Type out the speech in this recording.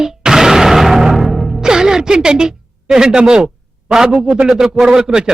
చాలా అర్జెంట్ అండి. ఏంటమ్మో, బాబు కూతుళ్ళు ఇద్దరు కూడవరకు వచ్చారు.